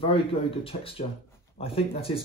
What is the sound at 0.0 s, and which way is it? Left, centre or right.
Speech, centre.